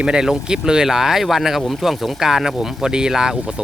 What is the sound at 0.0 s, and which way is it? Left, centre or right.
Speech, centre.